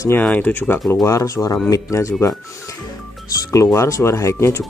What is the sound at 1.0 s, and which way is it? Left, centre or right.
Speech, left.